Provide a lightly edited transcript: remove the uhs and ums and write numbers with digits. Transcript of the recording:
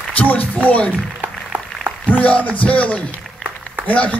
George Floyd, Breonna Taylor, and I can